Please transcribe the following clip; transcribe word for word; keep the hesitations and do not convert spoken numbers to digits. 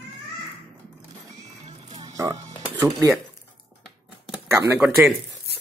Rồi, rút điện, cắm lên con trên.